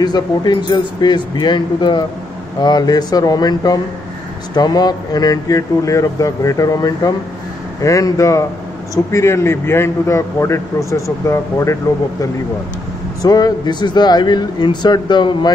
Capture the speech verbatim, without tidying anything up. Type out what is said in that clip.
Is the potential space behind to the uh, lesser omentum, stomach and anterior two layer of the greater omentum, and the superiorly behind to the caudate process of the caudate lobe of the liver. So this is the, I will insert the my.